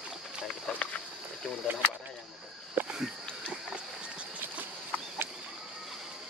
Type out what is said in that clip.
តែគេទៅជូនទៅនោះបាត់ហើយយ៉ាងមកទៅ។